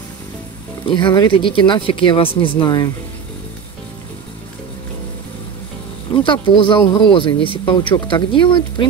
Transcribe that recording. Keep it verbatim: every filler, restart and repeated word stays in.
И говорит, идите нафиг, я вас не знаю. Ну, это поза угрозы. Если паучок так делает, в принципе,